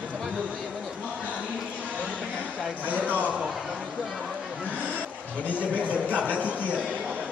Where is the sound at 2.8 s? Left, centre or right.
Right.